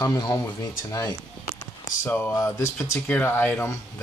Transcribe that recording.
Coming home with me tonight. So this particular item.